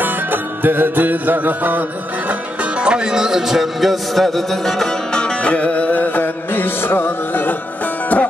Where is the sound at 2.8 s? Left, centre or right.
Centre.